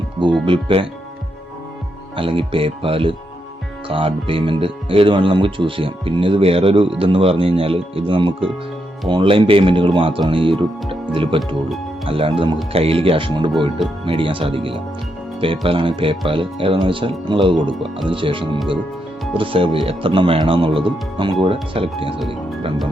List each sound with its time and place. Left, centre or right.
0.4 s speech: right
2.1 s speech: right